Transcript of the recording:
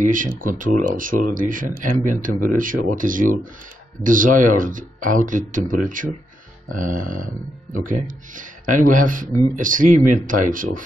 Control our solar radiation, ambient temperature, what is your desired outlet temperature, okay. And we have three main types of